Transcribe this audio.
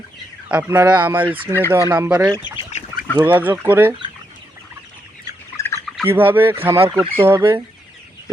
আপনারা আমার স্ক্রিনে দেওয়া নাম্বারে যোগাযোগ করে কিভাবে খামার করতে হবে।